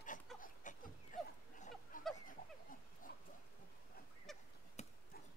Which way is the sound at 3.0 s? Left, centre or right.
Left.